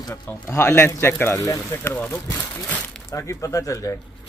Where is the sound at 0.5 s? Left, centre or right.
Left.